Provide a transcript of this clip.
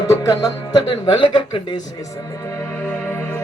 దుఃఖాన్నంతటిని వెళ్ళగక్కండి యేసయ్య సన్నిధిలో.